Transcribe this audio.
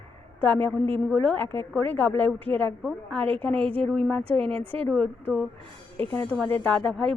তো আমি এখন ডিমগুলো এক এক করে গাবলায় উঠিয়ে রাখবো। আর এখানে এই যে রুই মাছও এনেছে, তো এখানে তোমাদের দাদা ভাই।